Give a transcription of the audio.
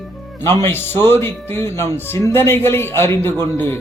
நம்மை சோதித்து நம் சிந்தனைகளை அறிந்து கொண்டு.